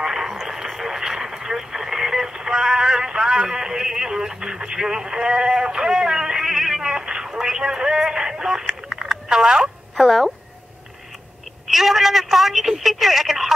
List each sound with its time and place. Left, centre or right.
0.0 s radio: centre
7.5 s a sound: centre
9.9 s speech: centre
11.6 s telephone: centre